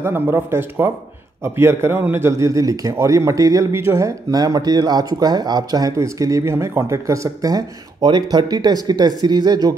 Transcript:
Number of test को आप appear करें और उन्हें जल्दी जल्दी लिखें। और ये मटेरियल भी जो है नया मटेरियल आ चुका है, आप चाहें तो इसके लिए भी हमें कांटेक्ट कर सकते हैं। और एक 30 टेस्ट की टेस्ट सीरीज़ है जो।